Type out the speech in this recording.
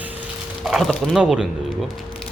다 끝나버리는데 이거.